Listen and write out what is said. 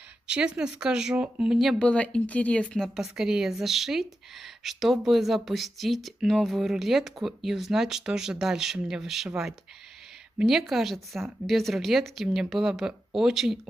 Честно скажу, мне было интересно поскорее зашить, чтобы запустить новую рулетку и узнать, что же дальше мне вышивать. Мне кажется, без рулетки мне было бы очень.